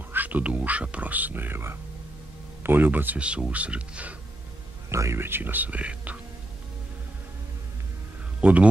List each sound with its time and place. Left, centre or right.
0.1 s speech: right
4.8 s speech: right; by 6.1 s centre
8.4 s speech: centre